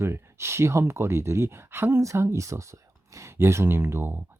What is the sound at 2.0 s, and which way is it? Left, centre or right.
Speech, right.